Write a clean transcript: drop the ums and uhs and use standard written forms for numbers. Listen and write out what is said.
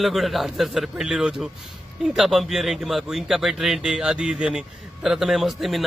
కూడా torture sir పెళ్లి రోజు, ఇంకా పంపించరేంటి మాకు, ఇంకా బెటర్ ఏంటి అది ఇది అని. తర్వాత మేము వస్తే మీ